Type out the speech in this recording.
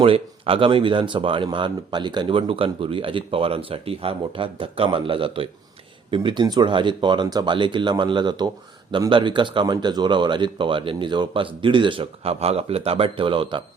त्यामुळे आगामी विधानसभा आणि महापालिका निवडणुकांपूर्वी अजित पवारांसाठी हा मोठा धक्का मानला जातोय. पिंपरी चिंचवड हा अजित पवारांचा बालेकिल्ला मानला जातो. दमदार विकास कामांच्या जोरावर अजित पवार यांनी जवळपास 1.5 दशक हा भाग आपल्या ताब्यात ठेवला होता.